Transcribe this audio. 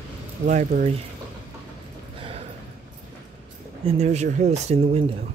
Library. And there's your host in the window.